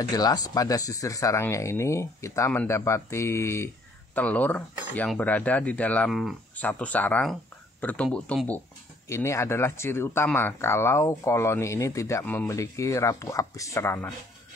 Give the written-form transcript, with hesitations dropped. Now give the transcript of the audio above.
Jelas pada sisir sarangnya ini kita mendapati telur yang berada di dalam satu sarang bertumpuk-tumpuk. Ini adalah ciri utama kalau koloni ini tidak memiliki Ratu Apis cerana.